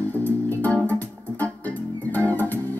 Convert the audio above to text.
(no speech)